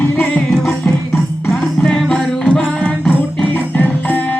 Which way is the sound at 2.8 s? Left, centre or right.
Left.